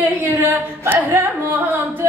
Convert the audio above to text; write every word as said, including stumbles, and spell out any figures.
Qehreman.